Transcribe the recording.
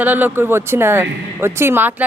వచ్చి మాట్లాడి.